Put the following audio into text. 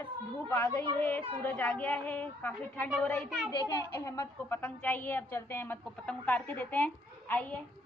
धूप आ गई है, सूरज आ गया है, काफ़ी ठंड हो रही थी। देखें अहमद को पतंग चाहिए, अब चलते हैं अहमद को पतंग उतार के देते हैं। आइए।